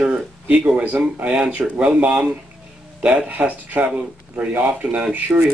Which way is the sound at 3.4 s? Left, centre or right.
Right.